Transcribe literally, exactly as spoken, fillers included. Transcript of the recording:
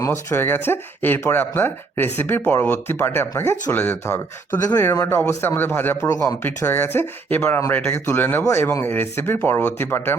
Almost হয়ে গেছে। এরপরে আপনার রেসিপির পরবর্তী পার্টে আপনাকে চলে যেতে হবে। তো দেখুন, এরকম একটা অবস্থা, আমাদের ভাজা পুরো কমপ্লিট হয়ে গেছে। এবার আমরা এটাকে তুলে নেব এবং রেসিপির পরবর্তী পার্টে।